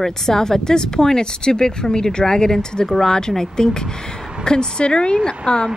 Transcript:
Itself. At this point, it's too big for me to drag it into the garage, and I think considering